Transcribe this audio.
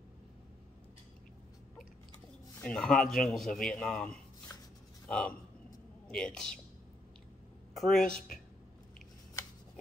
In the hot jungles of Vietnam. It's crisp.